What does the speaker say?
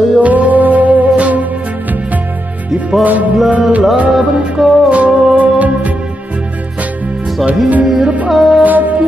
Sa'yo ipaglalaban ko sa hirap at